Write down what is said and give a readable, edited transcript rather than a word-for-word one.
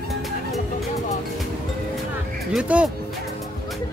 YouTube.